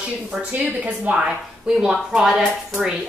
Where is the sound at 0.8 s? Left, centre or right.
Centre.